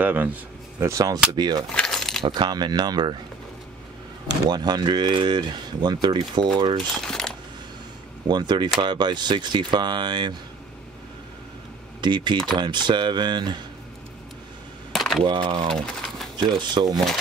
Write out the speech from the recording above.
Sevens. That sounds to be a common number. 100, 134s, 135 by 65, DP times 7. Wow, just so much.